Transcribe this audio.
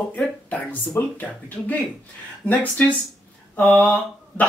A taxable capital gain. Next is the